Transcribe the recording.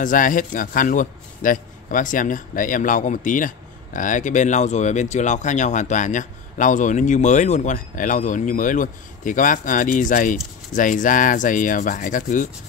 Ra hết khăn luôn. Đây các bác xem nhá. Đấy, em lau có một tí này. Đấy, cái bên lau rồi và bên chưa lau khác nhau hoàn toàn nhá. Lau rồi nó như mới luôn con này. Đấy, lau rồi nó như mới luôn. Thì các bác đi giày da, giày vải các thứ.